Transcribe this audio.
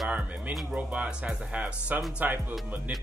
Environment. Many robots have to have some type of